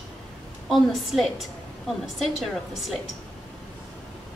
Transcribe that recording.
on the slit, on the center of the slit.